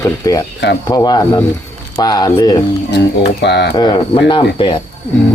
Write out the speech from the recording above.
เป็นแปด ครับ เพราะว่านั่นปลานี่ โอปลา เออ มันน้ำแปด